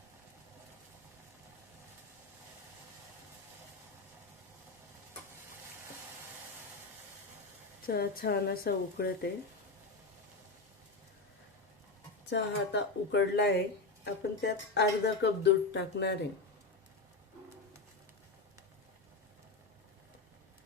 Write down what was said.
चहा छान असा उकळत आहे. चहा आता उकडला आहे. आपण त्यात अर्धा कप दूध टाकणार आहे.